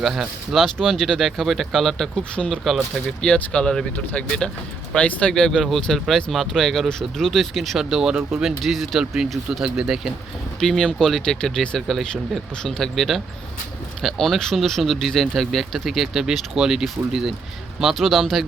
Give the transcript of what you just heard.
হ্যাঁ, last one যেটা দেখাবো, এটা কালারটা খুব সুন্দর কালার থাকবে, পেঁয়াজ কালারের ভিতর থাকবে। এটা প্রাইস থাকবে একবার হোলসেল প্রাইস মাত্র 1100। দ্রুত স্ক্রিনশট দিয়ে অর্ডার করবেন। ডিজিটাল প্রিন্ট যুক্ত থাকবে, দেখেন প্রিমিয়াম কোয়ালিটি একটা ড্রেসের collection, back portion থাকবে এটা। হ্যাঁ, অনেক সুন্দর সুন্দর ডিজাইন থাকবে, একটা থেকে একটা best quality full design. মাত্র দাম থাকবে।